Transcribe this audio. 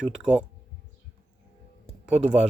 Ciutko podważyć.